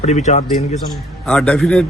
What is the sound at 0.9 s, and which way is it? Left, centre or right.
Speech, centre.